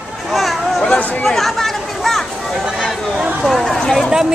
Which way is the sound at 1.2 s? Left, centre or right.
Centre.